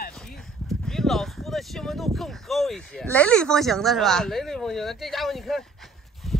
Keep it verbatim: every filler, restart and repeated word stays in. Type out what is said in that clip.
比比老粗的兴奋度更高一些，雷厉风行的是吧？啊，雷厉风行的，这家伙你看。